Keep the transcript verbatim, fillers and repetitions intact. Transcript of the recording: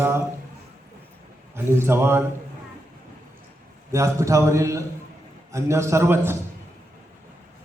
अनिल चव्हाण, व्यासपीठावरील अन्य सर्वच.